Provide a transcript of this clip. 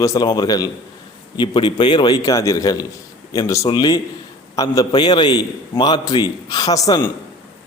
வஸல்லம் அவர்கள் இப்படி பெயர் வைக்காதீர்கள் என்று சொல்லி அந்த பெயரை மாற்றி ஹசன்.